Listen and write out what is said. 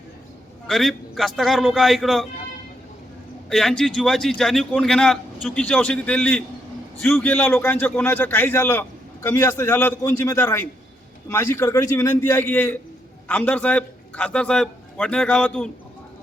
गरीब कास्तकार लोक आहे इकडं, यांची जीवाची जाणीव कोण घेणार? चुकीची औषधी दिली, जीव गेला लोकांच्या, कोणाचं काही झालं, कमी जास्त झालं तर कोण जिम्मेदार राहील? माझी कळकळीची विनंती आहे की हे आमदार साहेब, खासदार साहेब वडनेर गावातून.